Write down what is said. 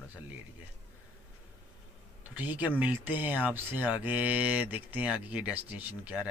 थोड़ा सा लेट गए। तो ठीक है, मिलते हैं आपसे आगे, देखते हैं आगे की डेस्टिनेशन क्या।